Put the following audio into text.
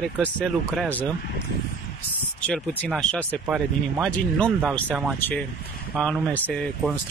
Că se lucrează, cel puțin așa se pare din imagini, nu-mi dau seama ce anume se construiește.